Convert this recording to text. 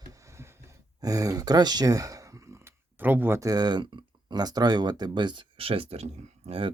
Краще пробувати настраювати без шестерні.